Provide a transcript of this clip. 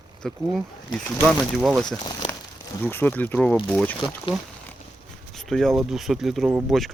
Таку, і сюди надівалася 200-літрова бочка. Тако. Стояла 200-літрова бочка.